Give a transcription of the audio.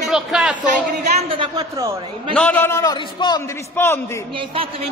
Bloccato. Stai gridando da 4 ore. No, no, no, no, rispondi, rispondi. Mi hai fatto